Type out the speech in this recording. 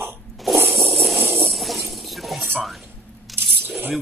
Should be fine. Let me